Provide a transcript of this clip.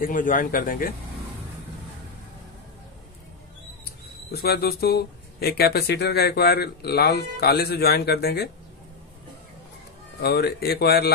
एक में ज्वाइन कर देंगे। उसके बाद दोस्तों एक कैपेसिटर का एक वायर लाल काले से ज्वाइन कर देंगे और एक वायर।